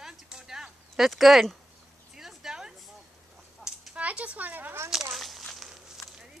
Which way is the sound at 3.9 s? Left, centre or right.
Right.